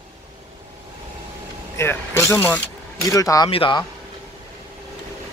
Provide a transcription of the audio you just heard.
예, 요즘은 일을 다 합니다.